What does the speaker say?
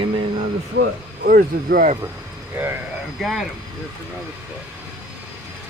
Give me another foot. Where's the driver? Yeah, I got him. Just another foot.